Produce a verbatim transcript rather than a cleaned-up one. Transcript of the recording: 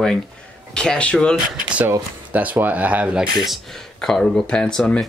Going casual, so that's why I have like this cargo pants on me.